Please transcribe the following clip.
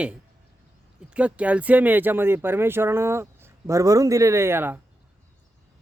इतकं कॅल्शियम आहे याच्यामध्ये, परमेश्वरानं भरभरून दिलेलं आहे याला.